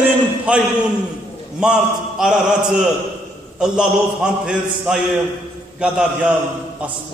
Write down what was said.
Ամենէն փայլուն մարդ արարածը, ըլլալով հանդերձ նաեւ կատարեալ Աստուած։